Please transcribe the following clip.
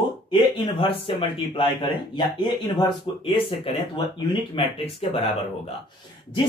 A inverse से multiply करें या ए इनवर्स को ए से करें तो वह यूनिट मैट्रिक्स के बराबर होगा। जिस